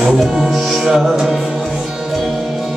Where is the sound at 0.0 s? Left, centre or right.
Centre.